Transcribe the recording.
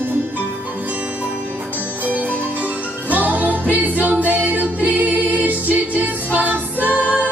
Como um prisioneiro triste disfarçado.